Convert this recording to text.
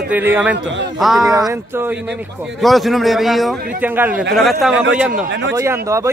Ligamento. Ligamento y menisco. ¿Cuál es su nombre y apellido? Cristian Galvez, pero acá estamos apoyando, apoyando, apoyando.